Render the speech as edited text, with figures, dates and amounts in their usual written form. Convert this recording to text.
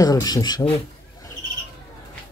غرب الشمس هو.